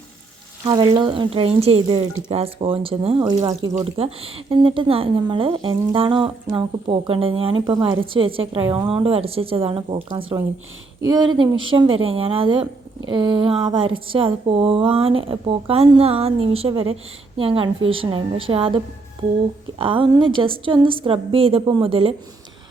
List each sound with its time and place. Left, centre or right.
0.6 s speech: centre
19.8 s speech: right